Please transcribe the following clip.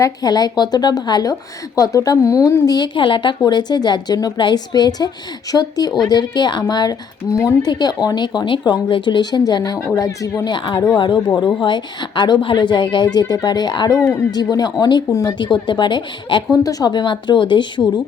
খেলায় কতটা ভালো, কতটা মন দিয়ে খেলাটা করেছে, যার জন্য প্রাইজ পেয়েছে। সত্যি ওদেরকে আমার মন থেকে অনেক অনেক কংগ্রাচুলেশন, যেন ওরা জীবনে আরও আরও বড় হয়, আরও ভালো জায়গায় যেতে পারে, আরও জীবনে অনেক উন্নতি করতে পারে। এখন তো সবেমাত্র ওদের শুরু।